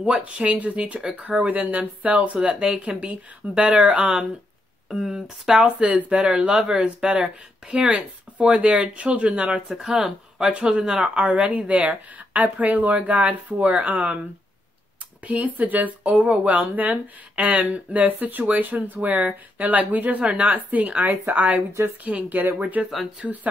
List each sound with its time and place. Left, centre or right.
0.2 s speech: right
4.9 s speech: centre; by 9.6 s right
9.7 s speech: centre
10.5 s speech: right
15.2 s speech: right
23.2 s speech: centre